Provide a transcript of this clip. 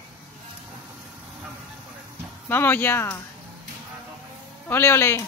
Vamos ya. Ole, ole.